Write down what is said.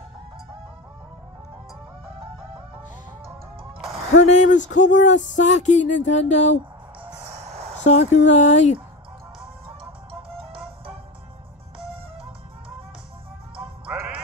Her name is Komurasaki, Nintendo! Sakurai!